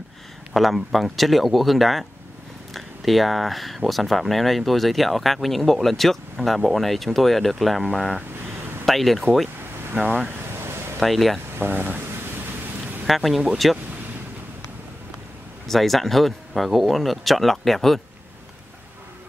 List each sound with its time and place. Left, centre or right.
0.5 s speech: centre
11.0 s speech: centre
11.5 s speech: right
13.0 s speech: centre
15.6 s speech: centre